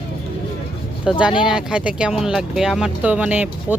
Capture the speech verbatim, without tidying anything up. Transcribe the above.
তো জানি না খাইতে কেমন লাগবে। আমার তো মানে।